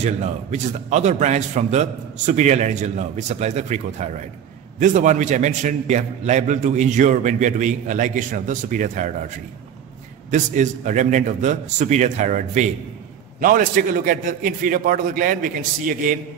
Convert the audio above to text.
Nerve, which is the other branch from the superior laryngeal nerve, which supplies the cricothyroid. This is the one which I mentioned we are liable to injure when we are doing a ligation of the superior thyroid artery. This is a remnant of the superior thyroid vein. Now let's take a look at the inferior part of the gland. We can see again